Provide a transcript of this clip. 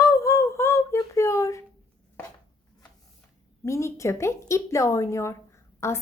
Hav hav hav yapıyor. Minik köpek iple oynuyor.